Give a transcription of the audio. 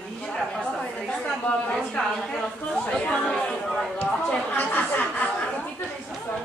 La pasta fresca, fresca anche.